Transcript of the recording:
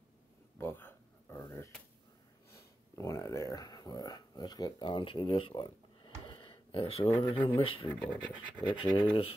book, or this one out there. But let's get on to this one. Let's go to the mystery bonus, which is.